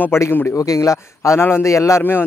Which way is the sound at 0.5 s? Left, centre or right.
Left.